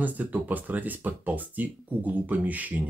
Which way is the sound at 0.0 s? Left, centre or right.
Right.